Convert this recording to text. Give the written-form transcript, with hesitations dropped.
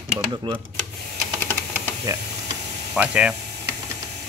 Bấm được luôn. Yeah. Khóa trẻ em.